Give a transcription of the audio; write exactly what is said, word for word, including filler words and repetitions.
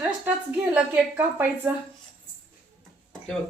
इंटरेस्टच गेलं केक कापायचं. हे बघ.